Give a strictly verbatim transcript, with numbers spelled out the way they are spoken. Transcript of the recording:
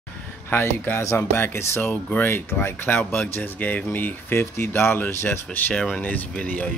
Hi you guys, I'm back. It's so great. Like Cloudbuck just gave me fifty dollars just for sharing this video.